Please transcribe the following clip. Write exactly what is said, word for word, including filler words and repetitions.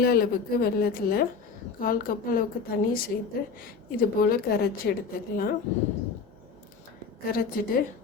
அளவுக்கு வெல்லத்தில் கால் கப் அளவுக்கு தண்ணி சேர்த்து இது போல் கரைச்சி எடுத்துக்கலாம். கரைச்சிட்டு.